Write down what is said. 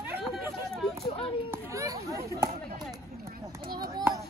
Beat you earlier in the game.